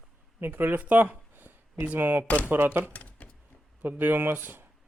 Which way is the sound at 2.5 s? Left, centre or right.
Right.